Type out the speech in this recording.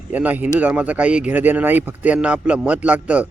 यांना हिंदू धर्माचं काही घेणं देणं नाही, फक्त यांना आपलं मत लागतं.